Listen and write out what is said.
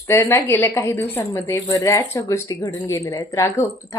तर ना गेल्या काही दिवसांमध्ये बऱ्याचशा गोष्टी घडून गेलेल्या आहेत. राघव, तू.